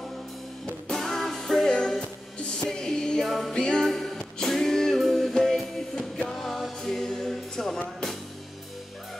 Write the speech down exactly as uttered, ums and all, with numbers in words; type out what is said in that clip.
My friends to say I've been true, they forgotten. Tell 'em, Ryan.